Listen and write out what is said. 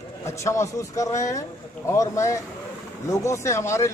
अच्छा महसूस कर रहे हैं और मैं लोगों से हमारे।